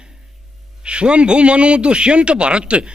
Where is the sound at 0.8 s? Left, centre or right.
Right.